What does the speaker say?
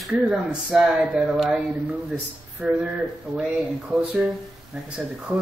Screws on the side that allow you to move this further away and closer. Like I said, the